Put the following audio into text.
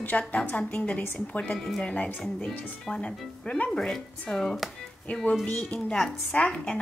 Jot down something that is important in their lives and they just want to remember it. So it will be in that sack, and